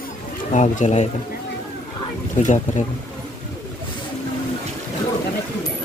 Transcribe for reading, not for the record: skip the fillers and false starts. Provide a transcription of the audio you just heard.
आग जलाएगा, पूजा करेगा।